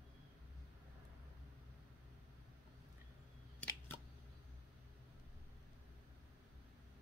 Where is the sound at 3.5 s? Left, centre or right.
Centre.